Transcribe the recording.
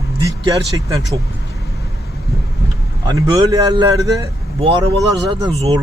Dik, gerçekten çok dik. Hani böyle yerlerde bu arabalar zaten zor.